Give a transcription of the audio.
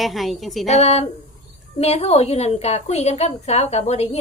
ให้จังซี่นะ แต่ว่าแม่โทรอยู่นั่นก็คุยกันกับลูกสาวก็บ่ได้ยิน